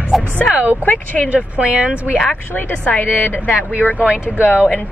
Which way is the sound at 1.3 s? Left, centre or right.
Right.